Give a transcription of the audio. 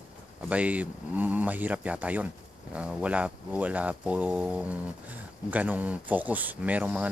Abay, mahirap yata yon. Wala pong ganong focus. Merong mga